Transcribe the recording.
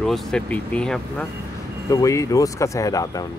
रोज़ से पीती हैं अपना, तो वही रोज़ का शहद आता है उनका।